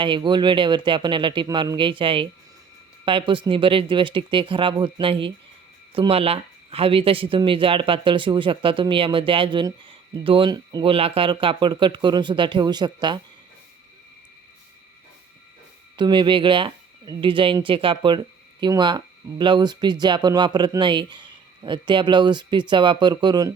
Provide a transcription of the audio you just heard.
आहे. गोल वेड्यावरती आपण याला टीप मारून घ्यायची आहे. पायपुसणी बरेच दिवस टिकते, खराब होत नाही. तुम्हाला हवी तशी तुम्ही जाड पातळ शिवू शकता. तुम्ही यामध्ये अजून 2 गोलाकार कापड कट करूनसुद्धा ठेवू शकता. तुम्ही वेगळ्या डिझाईनचे कापड किंवा ब्लाऊज पीस जे आपण वापरत नाही त्या ब्लाऊज पीसचा वापर करून.